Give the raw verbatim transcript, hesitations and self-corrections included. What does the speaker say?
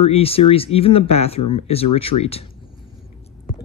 E-Series, even the bathroom is a retreat.